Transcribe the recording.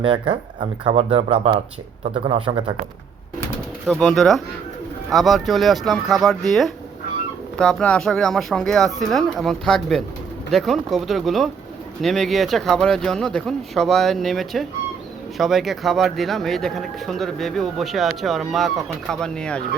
আমি একা, আমি খাবার দেওয়ার পর আবার আসছি, ততক্ষণ আমার সঙ্গে থাকুন। তো বন্ধুরা, আবার চলে আসলাম খাবার দিয়ে। তো আপনারা আশা করি আমার সঙ্গে আসছিলেন এবং থাকবেন। দেখুন কবুতরগুলো নেমে গিয়েছে খাবারের জন্য। দেখুন সবাই নেমেছে, সবাইকে খাবার দিলাম। এই দেখেন সুন্দর বেবি, ও বসে আছে, আর মা কখন খাবার নিয়ে আসবে।